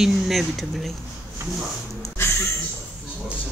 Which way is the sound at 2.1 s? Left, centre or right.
Left.